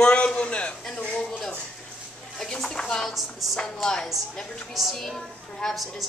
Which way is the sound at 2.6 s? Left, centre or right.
Centre.